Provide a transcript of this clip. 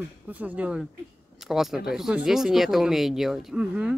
Вкусно сделали. Классно, то есть здесь они это умеют делать. Угу.